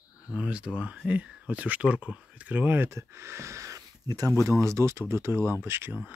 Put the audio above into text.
Ось два. І оцю шторку відкриваєте. І там буде у нас доступ до тої лампочки.